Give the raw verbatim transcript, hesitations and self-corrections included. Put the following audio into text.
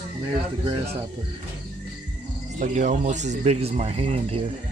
And there's the grasshopper. It's like almost as big as my hand here.